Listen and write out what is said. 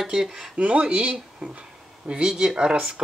Но и в виде расклада.